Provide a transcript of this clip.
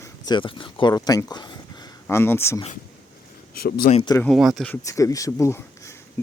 Це я так коротенько анонсами, щоб заінтригувати, щоб цікавіше було.